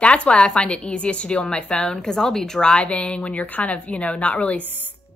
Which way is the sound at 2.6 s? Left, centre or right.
Left.